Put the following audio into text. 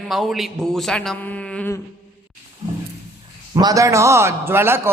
மௌலி பூஷணம். மதனோஜ்வல.